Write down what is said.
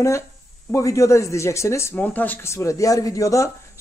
Bu videoda izleyeceksiniz. Montaj kısmını diğer videoda.